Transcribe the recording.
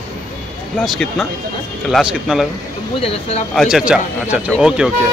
Last कितना लगा? तो हो जाएगा सर, आप अच्छा, ओके.